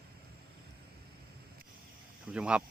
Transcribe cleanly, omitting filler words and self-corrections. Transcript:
ท่านผู้ชมครับ